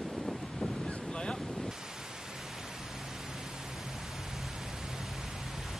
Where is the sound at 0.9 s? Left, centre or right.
Centre.